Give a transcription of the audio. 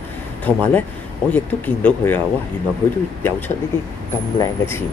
同埋咧，我亦都見到佢啊！哇，原來佢都有出呢啲咁靚嘅錢。